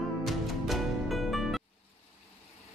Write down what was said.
(no speech)